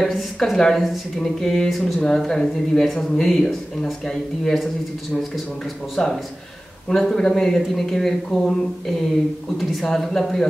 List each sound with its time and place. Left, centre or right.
0.0 s speech: centre
6.0 s speech: centre